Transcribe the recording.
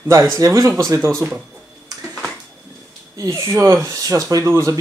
Да, если я выживу после этого супа. Еще сейчас пойду.